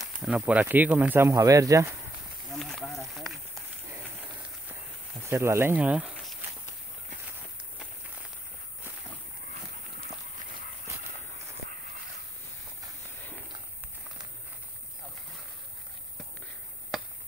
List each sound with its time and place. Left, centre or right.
0.3 s speech: right
1.3 s speech: right
2.5 s snake: centre
5.3 s speech: right
5.8 s speech: right